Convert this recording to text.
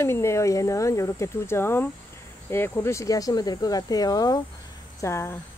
있네요. 얘는 요렇게 두 점. 예, 고르시게 하시면 될 것 같아요. 자.